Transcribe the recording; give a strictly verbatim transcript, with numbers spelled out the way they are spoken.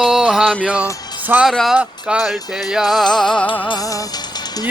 살아갈 때야.